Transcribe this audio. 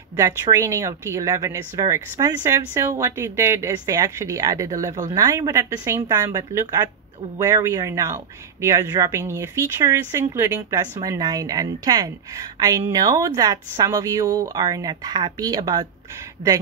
The training of T11 is very expensive, so what they did is they actually added a level 9, but at the same time, but look at where we are now. They are dropping new features, including Plasma 9 and 10. I know that some of you are not happy about the